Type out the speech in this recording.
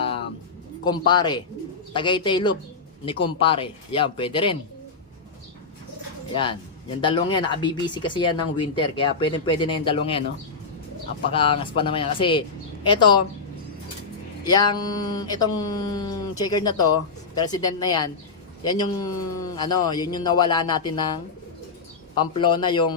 Kumpare. Tagaytay Loop ni Kumpare. Yan, pwede rin. Yan. Yung dalawang yan, naka-BBC kasi yan ng winter. Kaya pwede pwede na yung dalawang yan, no? Apakaangas pa naman yan. Kasi, eto, itong checkered na to, president na yan, yan yung, ano, yun yung nawala natin ng Pamplona, yung